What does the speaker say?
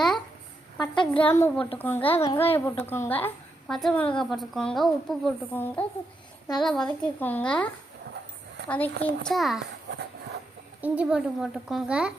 பட்டை கிராம்பு போட்டுக்கோங்க, வெங்காயம் போட்டுக்கோங்க, பச்சை மிளகாய் போட்டுக்கோங்க, உப்பு போட்டுக்கோங்க. நல்லா வதக்கிக்கோங்க. வதக்கிச்சா இஞ்சி போட்டுக்கோங்க.